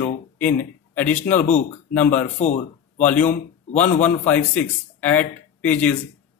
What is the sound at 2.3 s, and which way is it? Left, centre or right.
Speech, centre.